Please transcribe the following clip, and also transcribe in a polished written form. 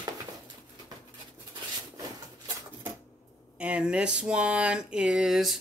And this one is